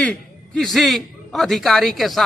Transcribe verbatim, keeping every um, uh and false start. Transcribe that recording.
किसी अधिकारी के साथ।